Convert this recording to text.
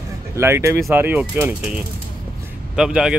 लाइटें भी सारी ओके होनी चाहिए, तब जाके।